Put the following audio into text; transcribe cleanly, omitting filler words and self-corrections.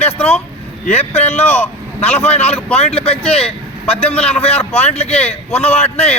చేస్తున్నాం. ఏప్రిల్లో 44 పాయింట్లు పెంచి 1886 పాయింట్లకి ఉన్న వాటిని.